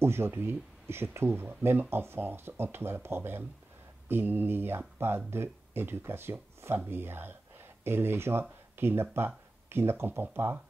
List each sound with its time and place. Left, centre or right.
0.0 s speech: right